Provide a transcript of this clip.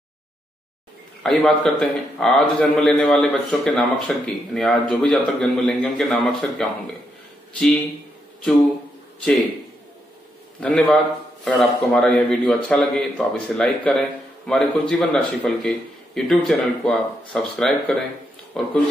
आइए बात करते हैं आज जन्म लेने वाले बच्चों के नामाक्षर की, यानी आज जो भी जातक जन्म लेंगे उनके नामाक्षर क्या होंगे। ची, चू, चे। धन्यवाद। अगर आपको हमारा यह वीडियो अच्छा लगे तो आप इसे लाइक करें। हमारे कुछ जीवन राशिफल के यूट्यूब चैनल को आप सब्सक्राइब करें और कुछ।